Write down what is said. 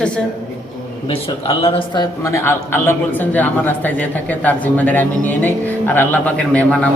বেশক আল্লাহ রাস্তায় মানে আল্লাহ বলছেন যে আমার রাস্তায় যে থাকে তার জিম্মেদারি আমি নিয়ে নেই, আর আল্লাহ পাকের মেহমান।